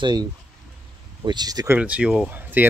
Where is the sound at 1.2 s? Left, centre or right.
Right.